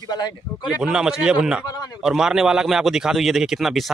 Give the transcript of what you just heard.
ये भुन्ना मछली है, भुन्ना। और मारने वाला मैं आपको दिखा दूँ, ये देखिए कितना विशाल।